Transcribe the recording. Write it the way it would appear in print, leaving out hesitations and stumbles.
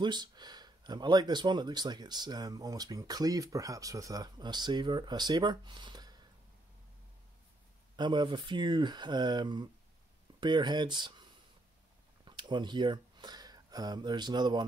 Loose. I like this one. It looks like it's almost been cleaved, perhaps with a saber. And we have a few bear heads. One here. There's another one.